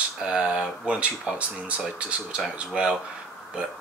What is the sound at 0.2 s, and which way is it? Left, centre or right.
Speech, centre.